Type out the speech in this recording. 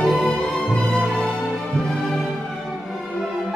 (no speech)